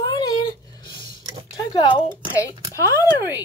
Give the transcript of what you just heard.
Wanted to go paint pottery.